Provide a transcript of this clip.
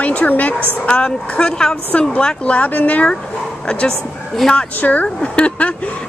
Pointer mix. Could have some black lab in there. Just not sure.